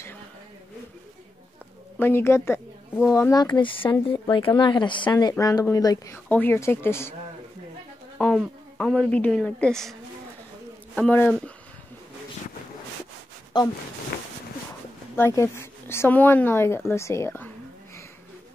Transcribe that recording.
When you get the, well, I'm not gonna send it, like, I'm not gonna send it randomly, like, oh, here, take this. I'm gonna be doing like this. I'm gonna, like, if someone, like, let's say,